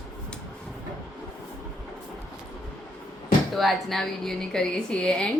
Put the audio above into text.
તો આજના વિડીયોની કરીએ છીએ એન્ડ.